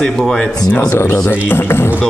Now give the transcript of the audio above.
Бывает, связываешься, и неудобно.